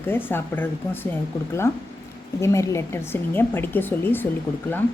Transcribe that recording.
சாப்பிட்றதுக்கும் கொடுக்கலாம். இதேமாதிரி லெட்டர்ஸ் நீங்கள் படிக்க சொல்லி சொல்லி கொடுக்கலாம்.